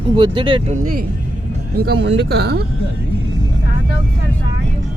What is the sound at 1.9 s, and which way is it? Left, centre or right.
Speech, right.